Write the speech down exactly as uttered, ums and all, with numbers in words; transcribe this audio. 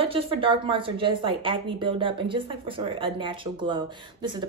Just for dark marks or just like acne buildup and just like for sort of a natural glow. This is the